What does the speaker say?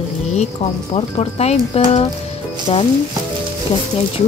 Beli kompor portable dan gasnya juga.